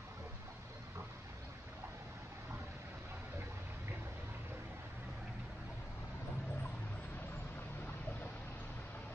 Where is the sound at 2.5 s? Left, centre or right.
Right.